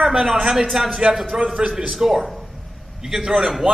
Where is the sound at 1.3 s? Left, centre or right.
Centre.